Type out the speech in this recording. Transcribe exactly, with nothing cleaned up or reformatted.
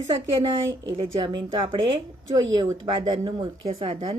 શકીએ નહીં, એટલે જમીન તો આપણે જોઈએ, ઉત્પાદનનું મુખ્ય સાધન.